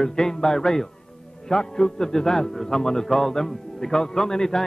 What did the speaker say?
Came by rail. Shock troops of disaster, someone has called them, because so many times.